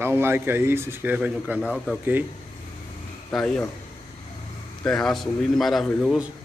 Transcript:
Dá um like aí, se inscreve aí no canal, tá ok? Tá aí, ó. Terraço lindo e maravilhoso.